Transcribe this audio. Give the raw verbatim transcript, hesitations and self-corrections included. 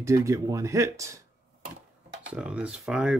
Did get one hit. So there's five.